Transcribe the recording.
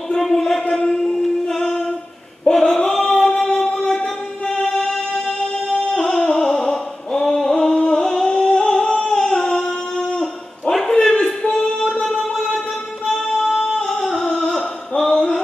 సముద్రముల కన్నా, పరమానలముల కన్నా, అగ్ని విస్ఫోటనముల కన్నా.